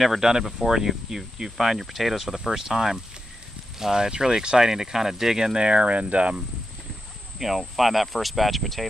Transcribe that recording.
Never done it before and you find your potatoes for the first time. It's really exciting to kind of dig in there and find that first batch of potatoes.